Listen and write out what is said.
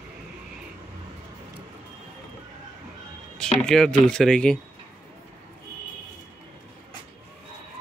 ठीक है, दूसरे की।